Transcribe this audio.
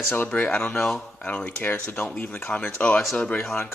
Celebrate? I don't know. I don't really care, so don't leave in the comments, oh, I celebrate Hanukkah.